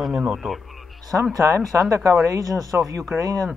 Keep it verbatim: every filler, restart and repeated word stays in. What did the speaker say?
Минуту. Sometimes undercover agents of Ukrainian.